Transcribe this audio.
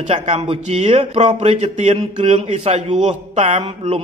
ចក្រកម្ពុជា ប្រោសព្រះរាជទានគ្រឿងឥស្សរិយយសតាមលំ